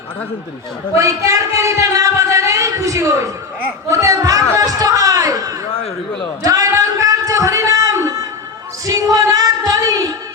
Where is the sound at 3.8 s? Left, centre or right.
Right.